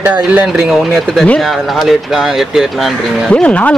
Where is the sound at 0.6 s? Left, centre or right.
Centre.